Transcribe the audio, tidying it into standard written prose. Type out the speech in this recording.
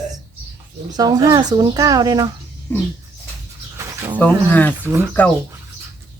2509ได้เนาะ 2509